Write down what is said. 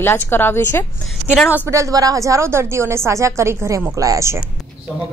ઇલાજ કરાવ્યો છે. કિરણ હોસ્પિટલ દ્વારા હજારો દર્દીઓને સાજા કરી ઘરે મોકલાયા છે.